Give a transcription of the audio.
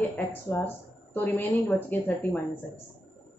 X flowers, तो remaining बच गए 30 माइनस एक्स।